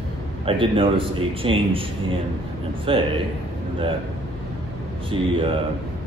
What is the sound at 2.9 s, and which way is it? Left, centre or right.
Speech, centre.